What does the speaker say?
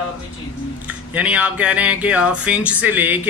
कोई चीज़ नहीं है। यानी आप कह रहे हैं कि आप फिंच से लेके।